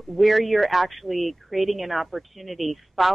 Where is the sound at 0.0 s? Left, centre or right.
Centre.